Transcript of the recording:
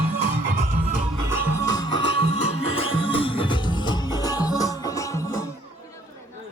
(no speech)